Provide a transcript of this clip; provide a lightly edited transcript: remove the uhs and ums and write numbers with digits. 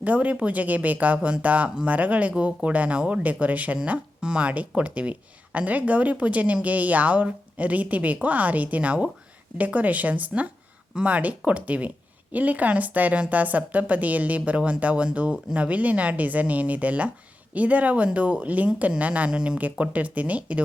ಗೌರಿ ಪೂಜೆಗೆ ಬೇಕಾಗುವಂಥ ಮರಗಳಿಗೂ ಕೂಡ ನಾವು ಡೆಕೋರೇಷನ್ನ ಮಾಡಿ ಕೊಡ್ತೀವಿ. ಅಂದರೆ ಗೌರಿ ಪೂಜೆ ನಿಮಗೆ ಯಾವ ರೀತಿ ಬೇಕೋ ಆ ರೀತಿ ನಾವು ಡೆಕೋರೇಷನ್ಸ್ನ ಮಾಡಿ ಕೊಡ್ತೀವಿ. ಇಲ್ಲಿ ಕಾಣಿಸ್ತಾ ಇರುವಂಥ ಸಪ್ತಪದಿಯಲ್ಲಿ ಬರುವಂಥ ಒಂದು ನವಿಲಿನ ಡಿಸೈನ್ ಏನಿದೆಲ್ಲ, ಇದರ ಒಂದು ಲಿಂಕನ್ನು ನಾನು ನಿಮಗೆ ಕೊಟ್ಟಿರ್ತೀನಿ. ಇದು.